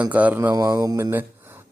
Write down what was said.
കാരണമാകും. പിന്നെ.